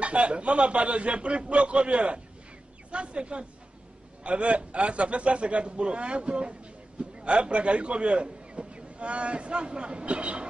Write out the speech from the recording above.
Maman, pardon, j'ai pris pour combien là? 150. Avec, ah, ça fait 150 pour. Un kilo. Ah, placali combien là? 100 francs.